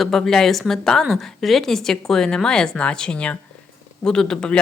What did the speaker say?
Добавляю сметану, жирність якої не має значення. Буду додавати.